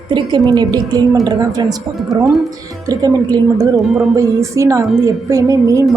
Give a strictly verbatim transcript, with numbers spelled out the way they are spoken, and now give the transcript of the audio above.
திருக்க மீன் எப்படி clean பண்ணுறதான் friends பார்க்க போகிறோம். திருக்க மீன் க்ளீன் பண்ணுறது ரொம்ப ரொம்ப ஈஸி. நான் வந்து எப்பயுமே மீன்.